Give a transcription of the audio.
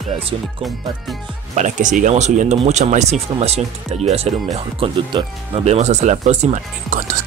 reacción y compartir para que sigamos subiendo mucha más información que te ayude a ser un mejor conductor. Nos vemos hasta la próxima en Conduzca.